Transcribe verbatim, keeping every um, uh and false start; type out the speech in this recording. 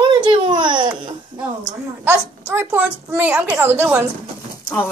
Want to do one. No, I'm not. That's three points for me. I'm getting all the good ones. Oh.